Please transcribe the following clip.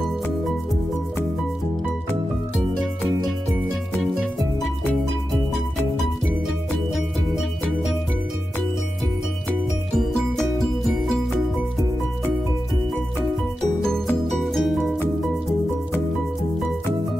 (no speech)